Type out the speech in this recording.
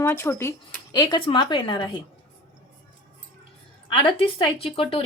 छोटी एकच माप येणार आहे. 38 साईजची कटोरी.